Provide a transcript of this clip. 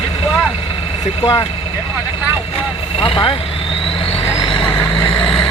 10 กว่า 10 กว่า เดี๋ยวก่อนจะเข้า เอาไป